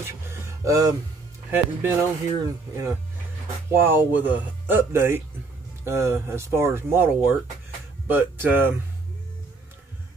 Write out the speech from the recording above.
Hadn't been on here in a while with a update as far as model work, but.